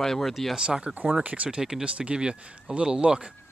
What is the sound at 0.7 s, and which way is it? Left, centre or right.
Speech, right.